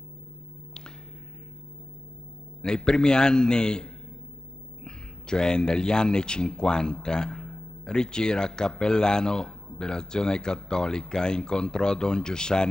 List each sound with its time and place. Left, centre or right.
2.6 s speech: left